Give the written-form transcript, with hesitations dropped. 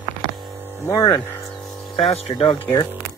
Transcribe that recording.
Good morning. Pastor Doug here.